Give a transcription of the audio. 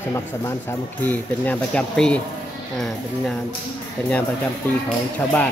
สมัครสมานสามัคคีเป็นงานประจำปี เป็นงานประจำปีของชาวบ้าน